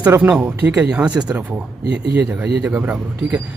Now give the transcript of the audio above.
तरफ ना हो, ठीक है, यहाँ से इस तरफ हो, ये जगह बराबर हो, ठीक है।